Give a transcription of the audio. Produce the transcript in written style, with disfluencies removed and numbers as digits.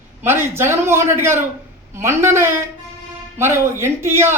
మరి జగన్మోహన్ రెడ్డి గారు మొన్ననే మరి ఎన్టీఆర్.